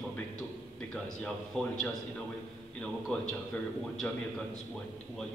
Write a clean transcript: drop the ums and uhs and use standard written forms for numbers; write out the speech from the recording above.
Make too, because you have vultures in our culture, very old Jamaicans who are.